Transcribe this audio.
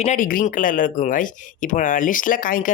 பின்னாடி க்ரீன் கலரில் இருக்கும் கைஸ். இப்போ நான் லிஸ்ட்டில் காயின்.